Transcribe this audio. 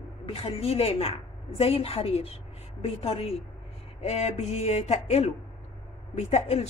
بيخليه لامع زي الحرير، بيطريه، بيتقله، بيتقل.